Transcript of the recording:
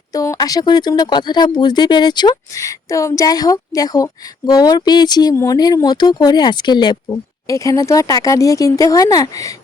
তো আশা করি তোমরা কথাটা বুঝতে পেরেছো। তো যাই হোক, দেখো গোবর পেয়েছি, মনের মতো করে আজকে লেপবো। এখানে তো আর টাকা দিয়ে কিনতে হয় না।